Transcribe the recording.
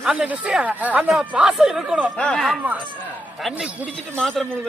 அந்த விஷயம் அந்த பாசம் இருக்கணும். தண்ணி குடிச்சிட்டு மாத்திரை.